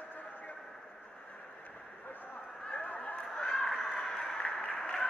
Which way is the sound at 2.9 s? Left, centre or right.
Left.